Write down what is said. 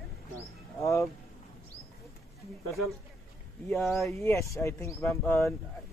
Yes, I think, ma'am.